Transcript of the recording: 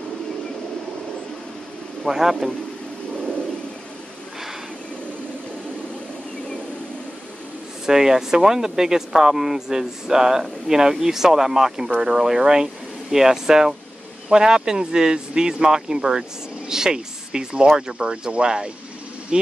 What happened? So yeah, so one of the biggest problems is, you know, you saw that mockingbird earlier, right? Yeah, so what happens is these mockingbirds chase these larger birds away.